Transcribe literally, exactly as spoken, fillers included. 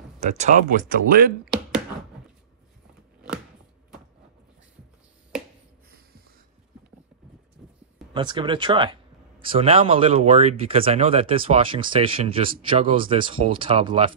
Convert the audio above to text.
The tub with the lid. Let's give it a try. So now I'm a little worried because I know that this washing station just juggles this whole tub left.